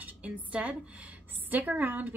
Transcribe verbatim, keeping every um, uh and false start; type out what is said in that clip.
Instead, stick around.